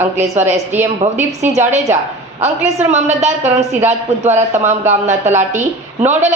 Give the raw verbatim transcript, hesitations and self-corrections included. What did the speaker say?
Ankleshwar SDM Bhavdeepsinh Jadeja, Ankleshwar મામલતદાર કરણસિંહ રાજપૂત દ્વારા તમામ ગામના તલાટી, નોડલ.